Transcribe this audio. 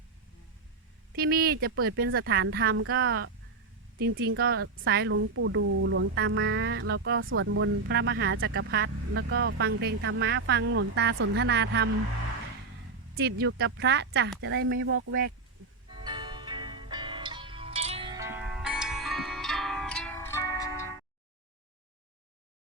ที่นี่จะเปิดเป็นสถานธรรมก็ จริงๆก็สายหลวงปู่ดูหลวงตาม้า แล้วก็สวดมนต์พระมหาจักรพรรดิแล้วก็ฟังเพลงธรรมะฟังหลวงตาสนทนาธรรม จิตอยู่กับพระจ้ะจะได้ไม่วอกแวก